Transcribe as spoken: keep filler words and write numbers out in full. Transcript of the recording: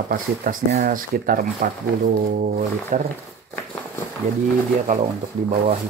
Kapasitasnya sekitar empat puluh liter. Jadi dia kalau untuk di bawah